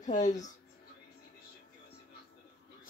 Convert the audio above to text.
Because.